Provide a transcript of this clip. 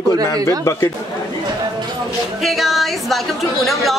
बिल्कुल ma'am, with bucket. Hey guys, welcome to Poonam vlog.